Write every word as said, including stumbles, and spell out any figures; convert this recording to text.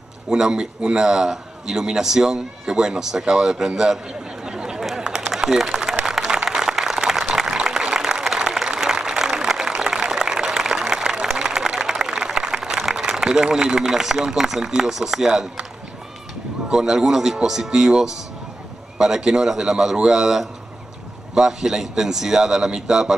Una, una iluminación que, bueno, se acaba de prender, que pero es una iluminación con sentido social, con algunos dispositivos para que en horas de la madrugada baje la intensidad a la mitad para